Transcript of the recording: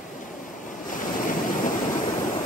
(no speech)